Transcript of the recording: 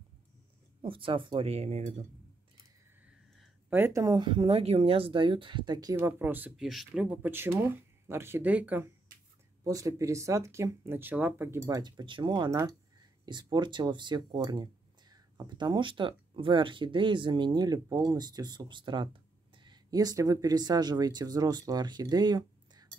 Ну, в циофлоре я имею в виду. Поэтому многие у меня задают такие вопросы, пишут. Люба, почему орхидейка после пересадки начала погибать? Почему она испортила все корни? А потому что вы орхидеи заменили полностью субстрат. Если вы пересаживаете взрослую орхидею,